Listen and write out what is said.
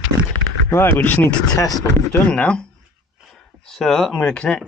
Right, we just need to test what we've done now. So I'm going to connect